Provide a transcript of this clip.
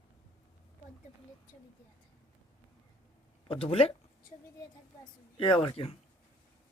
পদ্ম ফুলের ছবি দেওয়া থাকবে। পদ্ম ফুলের ছবি দেওয়া থাকবে আসলে। এ আবার কি?